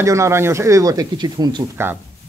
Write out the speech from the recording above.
Nagyon aranyos, ő volt egy kicsit huncutkább.